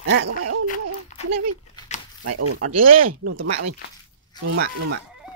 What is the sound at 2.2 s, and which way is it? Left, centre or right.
Speech, right.